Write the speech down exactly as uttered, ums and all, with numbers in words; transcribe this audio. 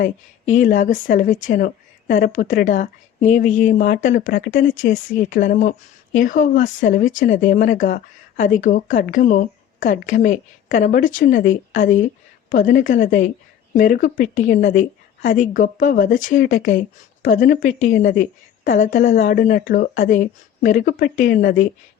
ఈలాగు సెలవిచ్చెను. నరపుత్రుడా, నీవు ఈ మాటలు ప్రకటన చేసి ఇట్లనము, యెహోవా సెలవిచ్చినదేమనగా, అదిగో ఖడ్గము ఖడ్గమే కనబడుచున్నది, అది పదునుగలదై మెరుగు పెట్టియున్నది, అది గొప్ప వధ చేయుటకై పదును పెట్టియున్నది, తలతలలాడునట్లు అది మెరుగు పెట్టి ఉన్నది.